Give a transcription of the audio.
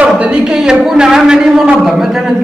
لكي يكون عملي منظم. مثلا.